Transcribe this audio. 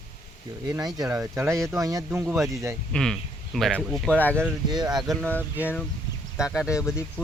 એ નહીં ચડાવે, ચડાવીએ તો અહીંયા જ ડુંગું બાજી જાય. બરાબર છે. ઉપર આગળ જે આગળનો જે એનું તાકાત એ બધી.